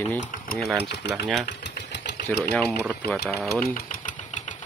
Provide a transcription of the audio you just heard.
Ini lahan sebelahnya, jeruknya umur 2 tahun.